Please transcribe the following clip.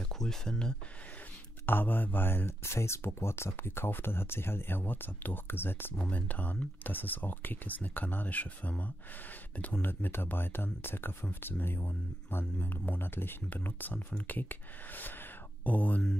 Cool finde. Aber weil Facebook WhatsApp gekauft hat, hat sich halt eher WhatsApp durchgesetzt momentan. Das ist auch, Kik ist eine kanadische Firma mit 100 Mitarbeitern, ca. 15 Millionen monatlichen Benutzern von Kik. Und